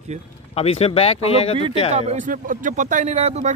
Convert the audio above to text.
अब इसमें बैक नहीं आएगा तो क्या आएगा? इसमें जो पता ही नहीं रहा तो बैक।